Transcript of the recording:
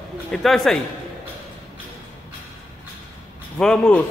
Então é isso aí. Vamos.